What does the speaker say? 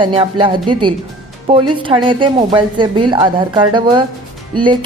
त्यांनी आपल्या हद्दीतील पोलीस ठाणे येथे मोबाईलचे बिल, आधार कार्ड व लेखी.